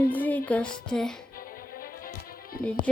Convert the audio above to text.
Göstereceğim.